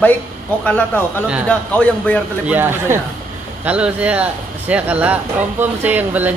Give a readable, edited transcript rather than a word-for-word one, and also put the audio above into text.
Baik kau kalah tau. Kalau tidak, kau yang bayar telefon sama saya. Kalau saya kalah, confirm saya yang belanja.